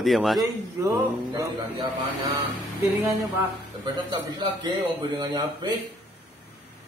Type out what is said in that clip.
Iya, Mas. Ya iya. Ganti apanya? Piringannya, Pak. Besok habis lagi, wong piringannya habis.